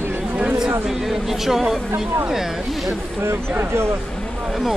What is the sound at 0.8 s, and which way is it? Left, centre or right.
Speech, centre.